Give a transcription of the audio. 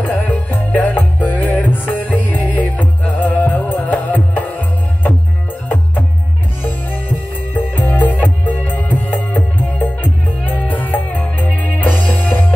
Dan berselimut awan.